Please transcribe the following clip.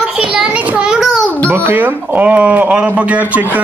Kirlendi, çamur oldu. Bakayım. Aa, araba gerçekten.